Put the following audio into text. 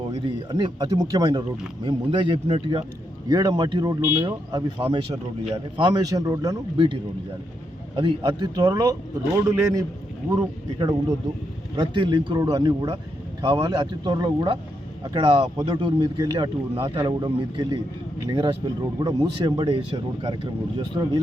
ఇది అన్ని అతి ముఖ్యమైన రోడ్లు. మేము ముందే చెప్పినట్టుగా ఏడ మట్టి రోడ్లు ఉన్నాయో అవి ఫార్మేషన్ రోడ్లు చేయాలి, ఫార్మేషన్ రోడ్లను బీటీ రోడ్లు చేయాలి. అది అతి త్వరలో రోడ్డు లేని ఊరు ఇక్కడ ఉండొద్దు. ప్రతి లింక్ రోడ్డు అన్నీ కూడా కావాలి. అతి త్వరలో కూడా అక్కడ పొద్దటూరు మీదకి వెళ్ళి అటు నాతాలగూడెం మీదకి వెళ్ళి లింగరాజపల్లి రోడ్డు కూడా మూసి ఎంబడి వేసే రోడ్డు కార్యక్రమం కూడా చేస్తున్నాం.